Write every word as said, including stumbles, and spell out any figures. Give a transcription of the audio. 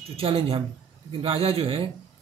To challenge him. लेकिन राजा जो है।